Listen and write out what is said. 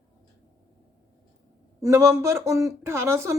نومبر 1800۔